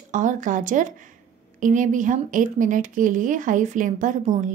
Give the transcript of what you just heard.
और गाजर, इन्हें भी हम 1 मिनट के लिए हाई फ्लेम पर भून।